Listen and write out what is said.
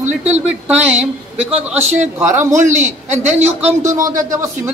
Little bit time because अशें घरां मोडलीं and then you come to know that there was similar.